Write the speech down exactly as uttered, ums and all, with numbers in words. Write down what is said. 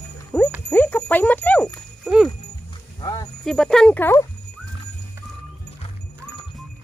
เฮ้ยเฮ้ยเขาไปหมดแล้วอืม สิบ่ทันเขา